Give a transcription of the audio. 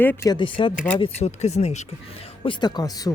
52% знижки. Ось така сукня.